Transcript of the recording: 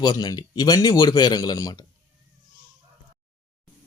పోతుందండి. ఇవన్నీ ఓడిపోయే రంగులు అనమాట.